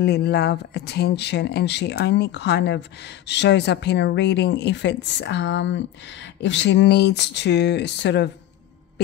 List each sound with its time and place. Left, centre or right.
0.0 s speech: left